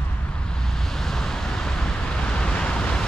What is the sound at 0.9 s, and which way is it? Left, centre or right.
Vehicle, centre.